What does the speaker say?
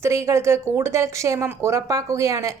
സ്ത്രീകൾക്ക് കൂടുതൽ ക്ഷേമം ഉറപ്പാക്കുകയാണ്.